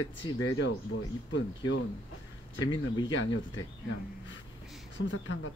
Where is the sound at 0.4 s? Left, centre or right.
Left.